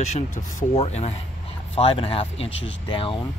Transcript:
To 4 and 5.5 inches down.